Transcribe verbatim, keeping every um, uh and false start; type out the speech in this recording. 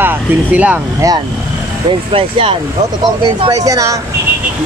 quinse lang. Ayan. French fries yan. Oh, totoong french fries yan ha.